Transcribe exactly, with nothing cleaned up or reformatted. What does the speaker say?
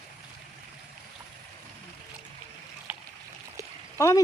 Oh,